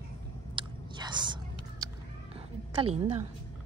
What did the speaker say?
Yes. Está linda.